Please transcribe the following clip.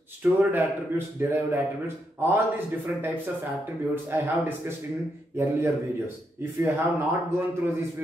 Stored attributes, derived attributes, all these different types of attributes I have discussed in earlier videos. If you have not gone through these